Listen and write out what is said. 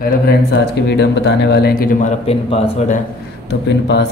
Hello friends, आज की video में बताने वाले हैं कि जो हमारा पिन पासवर्ड है, तो पिन।